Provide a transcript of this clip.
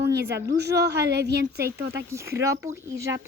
Nie za dużo, ale więcej to takich ropuch i żab.